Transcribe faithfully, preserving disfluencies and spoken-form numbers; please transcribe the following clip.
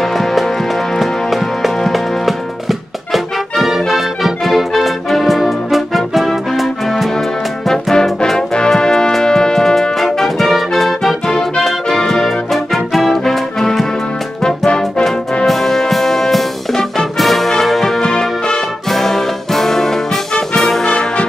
(no speech)